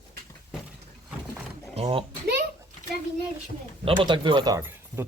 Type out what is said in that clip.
O, My zawinęliśmy. No bo tak było tak. Do